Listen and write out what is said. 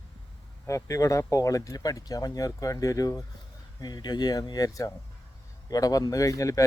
അപ്പോൾ ഇവിടെ പോളണ്ടിൽ പഠിക്കാൻ വന്നവർക്ക് വേണ്ടി ഒരു വീഡിയോ ചെയ്യാമെന്ന് വിചാരിച്ചാണ്. ഇവിടെ വന്നു കഴിഞ്ഞാൽ.